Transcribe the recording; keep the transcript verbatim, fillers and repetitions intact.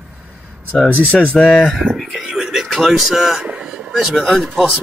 So as it says there, let me get you in a bit closer. Measurement only possible.